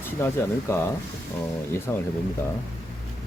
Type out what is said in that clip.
나지 않을까 예상을 해봅니다.